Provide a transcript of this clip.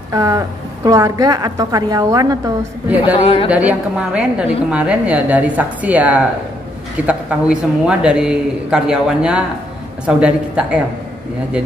Keluarga atau karyawan atau ya dari yang kemarin, dari kemarin ya, dari saksi ya kita ketahui semua dari karyawannya saudari kita L ya. Jadi.